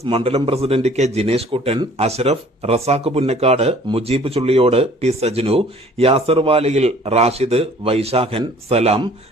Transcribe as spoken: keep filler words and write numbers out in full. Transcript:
മണ്ഡലം president K Jinesh കുട്ടൻ, Ashraf, Razak Punnakkad, Mujeeb Chulliyode, P സജ്നു, Yasar വാലയിൽ, Rashid, Vaisakhan, സലാം.